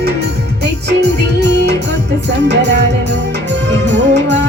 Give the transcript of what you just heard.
తెచ్చింది కొత్త సంబరాలను. యెహోవా.